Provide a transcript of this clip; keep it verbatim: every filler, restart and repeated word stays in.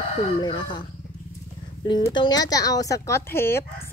คลุมเลยนะคะ หรือตรงนี้จะเอาสกอตเทป